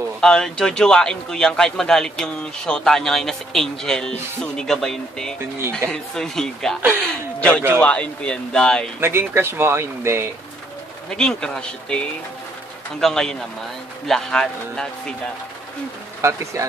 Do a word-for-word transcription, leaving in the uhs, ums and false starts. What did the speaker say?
Uh, jojowain ko yan kahit magalit yung shota niya ngayon na si Angel Suniga ba yun, te? Suniga. Suniga. Jojowain ko yan, day. Naging crush mo o hindi? Naging crush, te. Hanggang ngayon naman. Lahat. Lahat sila. Pati si